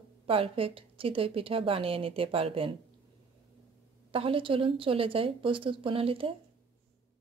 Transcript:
Perfect চিতই পিঠা বানিয়ে নিতে পারবেন। তাহলে চলুন চলে যাই প্রস্তুত প্রণালীতে।